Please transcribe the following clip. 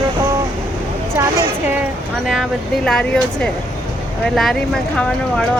તો ચાલુ છે અને આ બધી લારીઓ છે. હવે લારીમાં ખાવાનો વાળો.